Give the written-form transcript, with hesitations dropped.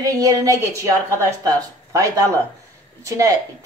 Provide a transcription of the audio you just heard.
Yerine geçiyor arkadaşlar. Faydalı. İçine.